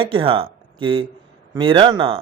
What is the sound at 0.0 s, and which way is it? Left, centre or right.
A man's voice, right.